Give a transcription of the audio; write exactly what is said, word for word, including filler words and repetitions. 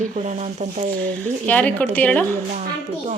ಕೊಡೋಣ ಅಂತಂತ ಹೇಳಿ ಯಾರಿಗೆ ಕೊಡ್ತೀಯ ಹೇಳು? ಎಲ್ಲ ಹಾಕ್ಬಿಟ್ಟು.